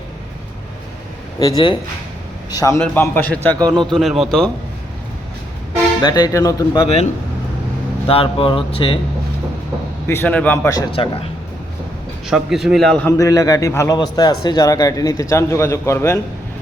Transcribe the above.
এই যে সামনের বাম পাশের চাকাও নতুনের মতো, ব্যাটারিটা নতুন পাবেন। তারপর হচ্ছে পিছনের বাম পাশের চাকা, সব কিছু মিলে আলহামদুলিল্লাহ গাড়িটি ভালো অবস্থায় আছে। যারা গাড়িটি নিতে চান যোগাযোগ করবেন।